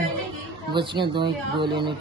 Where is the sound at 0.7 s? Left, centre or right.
Centre.